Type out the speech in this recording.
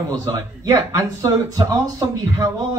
Was I? Yeah, and so to ask somebody how are